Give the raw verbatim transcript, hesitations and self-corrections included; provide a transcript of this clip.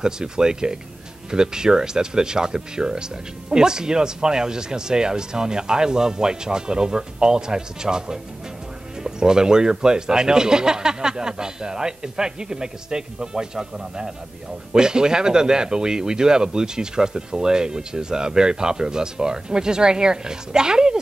Souffle cake. For the purist. That's for the chocolate purist, actually. It's, you know, it's funny. I was just going to say, I was telling you, I love white chocolate over all types of chocolate. Well, then we're your place. That's for sure. I know you are, no doubt about that. I, in fact, you could make a steak and put white chocolate on that, and I'd be all. We, we haven't done that, but we, we do have a blue cheese crusted filet, which is uh, very popular thus far. Which is right here. Excellent. How do you